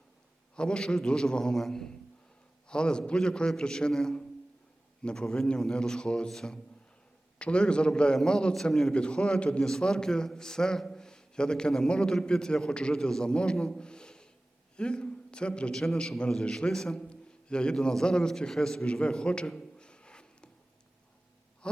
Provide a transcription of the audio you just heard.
Або щось дуже вагоме. Але з будь-якої причини не повинні вони розходитися. Чоловік заробляє мало, це мені не підходить, одні сварки, все, я таке не можу терпіти, я хочу жити заможно. І це причина, що ми розійшлися. Я їду на заробітки, хай собі живе, хоче.